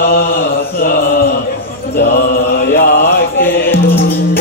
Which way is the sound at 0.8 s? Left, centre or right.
Left.